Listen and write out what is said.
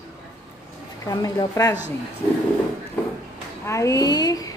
Fica melhor pra gente. Aí,